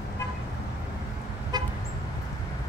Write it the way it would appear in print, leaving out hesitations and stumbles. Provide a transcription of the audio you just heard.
(no speech)